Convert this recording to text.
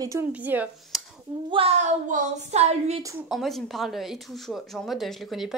Et tout, il me dit waouh, salut et tout. En mode, il me parle et tout, genre en mode, je les connais pas.